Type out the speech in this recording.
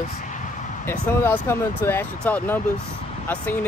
As soon as I was coming to actually talk numbers, I seen